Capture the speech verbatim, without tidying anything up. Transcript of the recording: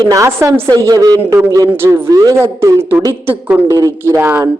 நாசம் செய்ய வேண்டும் என்று வேகத்தில் துடித்துக் கொண்டிருக்கிறான்.